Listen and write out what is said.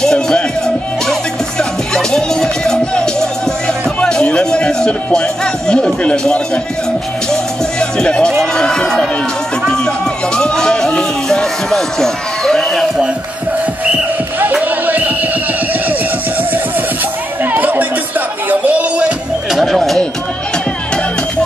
C'est 20. Il reste un seul point pour que les Noirs gagnent. Si les Noirs marquent un seul panier ici, c'est fini. C'est fini. Fin du match. 21 points. Un très bon match. Hey.